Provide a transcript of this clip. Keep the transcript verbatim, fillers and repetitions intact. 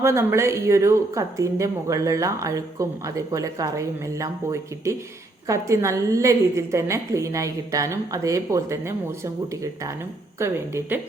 അപ്പോൾ നമ്മൾ ഈ ഒരു കത്തീന്റെ മുകളിലുള്ള അഴുക്കും അതേപോലെ കറയും എല്ലാം പോയി കിട്ടി കത്തി നല്ല രീതിയിൽ തന്നെ ക്ലീനായി കിട്ടാനും അതേപോലെ തന്നെ മൂർച്ചം കൂട്ടി കിട്ടാനും ഒക്കെ വേണ്ടിയിട്ട്.